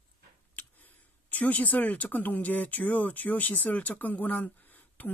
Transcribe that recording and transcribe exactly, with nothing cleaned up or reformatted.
주요 시설 접근 통제, 주요, 주요 시설 접근 권한.